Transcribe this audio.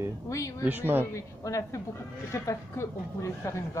Les chemins. Oui. On a fait beaucoup. C'est parce qu'on voulait faire une